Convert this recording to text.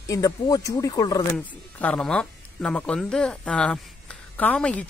இந்த பூவை சூடி கொள்றதன் காரணமாக நமக்கு வந்து காம.